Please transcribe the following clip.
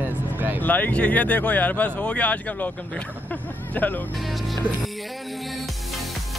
Subscribe. Like चाहिए देखो यार, बस हो गया आज का व्लॉग कंप्लीट। चलो।